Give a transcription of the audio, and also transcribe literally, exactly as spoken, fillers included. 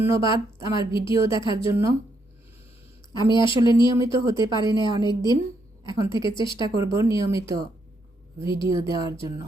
ধন্যবাদ আমার ভিডিও দেখার জন্য। আমি আসলে নিয়মিত হতে পারি না অনেক দিন, এখন থেকে চেষ্টা করব নিয়মিত ভিডিও দেওয়ার জন্য।